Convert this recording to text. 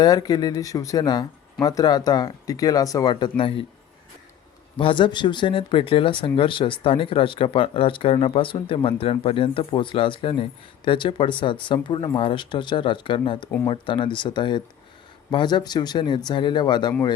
तयार केलेली शिवसेना मात्र आता टिकेल असं वाटत नाही. भाजप शिवसेनेत पेटलेला संघर्ष स्थानिक राजकारणापासून ते मंत्र्यांपर्यंत पोहोचला असल्याने त्याचे पडसाद संपूर्ण महाराष्ट्राच्या राजकारणात उमटताना दिसत आहेत. भाजप शिवसेनेत झालेल्या वादामुळे.